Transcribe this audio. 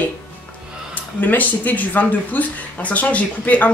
Mes mèches c'était du 22 pouces, en sachant que j'ai coupé un